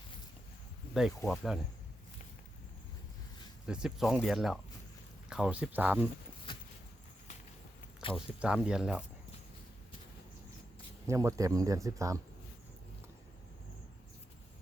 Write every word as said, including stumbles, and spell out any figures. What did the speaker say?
ได้ขวบแล้วเนี่ย ได้สิบสองเดือนแล้ว เข่าสิบสาม เข่าสิบสามเดือนแล้ว ยังบ่เต็มเดือนสิบสาม